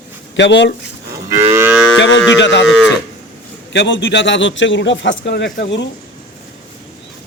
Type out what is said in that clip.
কেবল কেবল দুইটা দাঁত হচ্ছে, কেবল দুইটা দাঁত হচ্ছে গরুটা। ফার্স্ট কালারের একটা গরু।